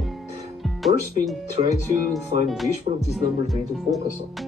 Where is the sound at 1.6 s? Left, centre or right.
Centre.